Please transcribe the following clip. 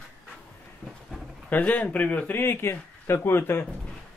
Хозяин привез рейки какой-то.